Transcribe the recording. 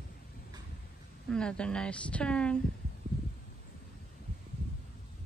Another nice turn.